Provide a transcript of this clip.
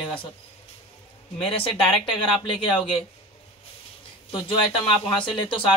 Sir. मेरे से direct अगर आप लेके आओगे तो जो आइटम आप वहाँ से लेते हो।